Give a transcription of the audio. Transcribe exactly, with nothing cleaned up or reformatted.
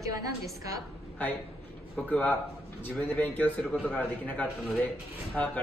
は何ですか？はい、僕は自分で勉強することができなかったので、母から。